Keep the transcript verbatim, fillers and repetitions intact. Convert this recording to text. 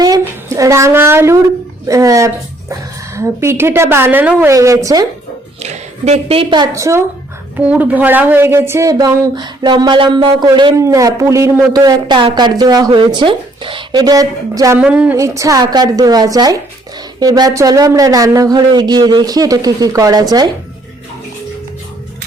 রাঙা আলুর পিঠেটা বানানো হয়ে গেছে, দেখতেই পাচ্ছ পুর ভরা হয়ে গেছে এবং লম্বা লম্বা করে পুলির মতো একটা আকার দেওয়া হয়েছে। এটা যেমন ইচ্ছা আকার দেওয়া যায়। এবার চলো আমরা রান্নাঘরে এগিয়ে দেখি এটাকে কি করা যায়।